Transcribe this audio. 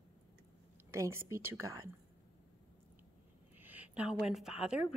Thanks be to God. Now, when Father